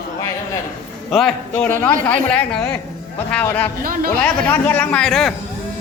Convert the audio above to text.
เฮ้ย โตน่ะนอนไสมื้อแลงน่ะเฮ้ย พ่อเฒ่านะ บ่แล้วไปนอนเฮือนหลังใหม่เด้อ